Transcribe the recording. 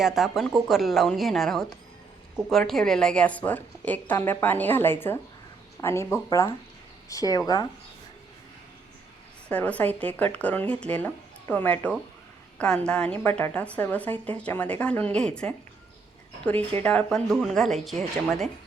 आता आपण कुकरला लावून घेणार आहोत. कुकर ठेवलेला आहे गॅसवर. एक तांब्या पाणी घालायचं आणि भोपळा, शेवगा सर्व साहित्य कट करून घेतलेलं, टोमॅटो, कांदा आणि बटाटा सर्व साहित्य ह्याच्यामध्ये घालून घ्यायचं. तुरीची डाळ पण धुवून घालायची ह्याच्यामध्ये.